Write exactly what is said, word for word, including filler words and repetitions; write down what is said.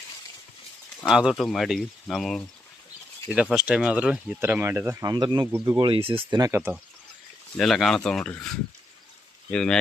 ಆದಟ್ಟು ಮಾಡೀವಿ ನಾವು. ಇದೇ ಫಸ್ಟ್ ಟೈಮ್ ಆದರೂ ಈ ಥರ ಮಾಡಿದ. ಅಂದ್ರೂ ಗುಬ್ಬಿಗಳು ಈಸಿಸ್ ತಿನ್ನಕತ್ತಾವ. ಇಲ್ಲೆಲ್ಲ ಕಾಣ್ತಾವ ನೋಡ್ರಿ. ಇದು.